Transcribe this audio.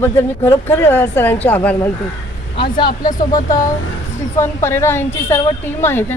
बद्दल मी खरोखर सरांचे आभार मानते. आज आपल्यासोबत स्टीफन परेरा यांची सर्व टीम आहे.